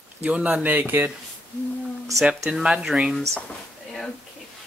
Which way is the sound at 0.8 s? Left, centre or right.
Right.